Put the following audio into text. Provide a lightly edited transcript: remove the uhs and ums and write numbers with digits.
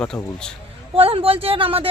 কথা বলছে? প্রধান বলছেন আমাদের।